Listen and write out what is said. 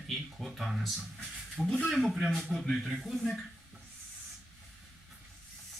І котангенса. Побудуємо прямокутний трикутник.